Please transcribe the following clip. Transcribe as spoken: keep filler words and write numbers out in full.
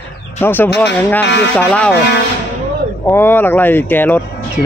น้องสมพรก็งามคือสาวลาว อ๋อหลักไหลแก่รถ.